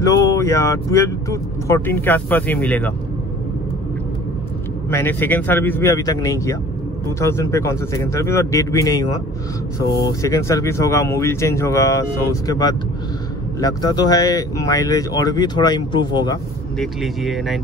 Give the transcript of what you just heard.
लो या 12 to 14 के आसपास ही मिलेगा। मैंने सेकेंड सर्विस भी अभी तक नहीं किया, 2000 पे कौन सा सेकेंड सर्विस, और डेट भी नहीं हुआ। So second service होगा, मोबिल चेंज होगा, सो उसके बाद लगता तो है माइलेज और भी थोड़ा इम्प्रूव होगा। देख लीजिए।